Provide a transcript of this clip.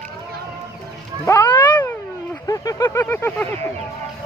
Bang.